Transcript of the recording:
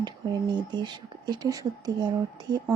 করে মেয়েদের সুখ। এটা সত্যিকার অর্থেই।